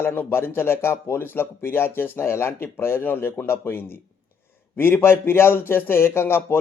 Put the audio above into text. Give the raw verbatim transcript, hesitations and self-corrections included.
భరించలేక పోలీసులకు ఫిర్యాదు చేసినా ఎలాంటి ప్రయోజనం లేకుండా పోయింది. వీరిపై ఫిర్యాదులు చేస్తే ఏకంగా.